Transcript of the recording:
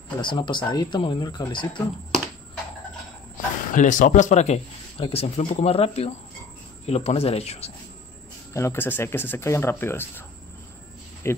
Le das una pasadita moviendo el cablecito. Le soplas para que se enfríe un poco más rápido. Y lo pones derecho, así. En lo que se seque, se seca bien rápido esto. Y